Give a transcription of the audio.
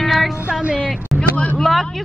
Our stomach. You know what? Look, you